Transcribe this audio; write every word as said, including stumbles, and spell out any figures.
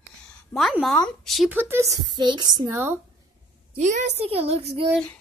My mom, she put this fake snow. Do you guys think it looks good?